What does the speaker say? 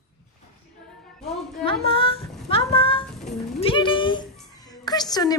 Mama, Mama, Beauty, Krishna.